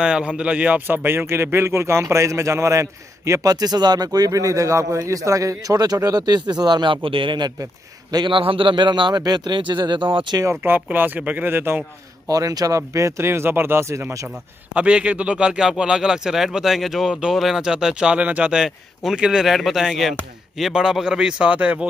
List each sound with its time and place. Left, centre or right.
0.0 s speech: centre; by 3.5 s right
3.5 s speech: right
9.2 s speech: right
10.6 s speech: right
12.3 s speech: right
14.7 s speech: centre